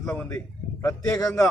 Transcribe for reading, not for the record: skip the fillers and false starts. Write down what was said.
ఉంది. ప్రత్యేకంగా.